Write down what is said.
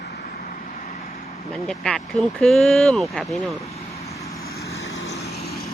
บรรยากาศครึมๆค่ะพี่น้อง